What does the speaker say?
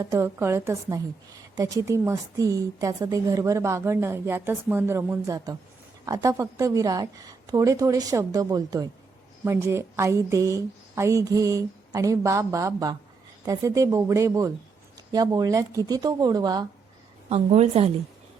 जातं कळतच नाही. त्याची ती मस्ती, त्याचं ते घरभर बागडणं यातच मन रमून जातं. आता फक्त विराट थोडे थोडे शब्द बोलतोय, म्हणजे आई दे, आई घे आणि बा बा बा. त्याचे ते बोबडे बोल, या बोलण्यात किती तो गोडवा. अंघोळ झाली.